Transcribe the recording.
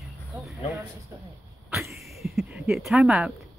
Oh, no, it's got Yeah, time out.